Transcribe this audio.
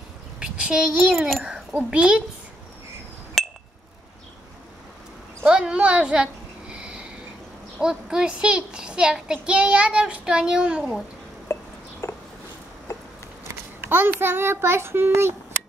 Пчелиных убийц. Он может укусить всех таким ядом, что они умрут. Он самый опасный.